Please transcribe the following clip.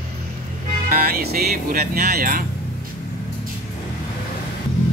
Kita isi buretnya ya.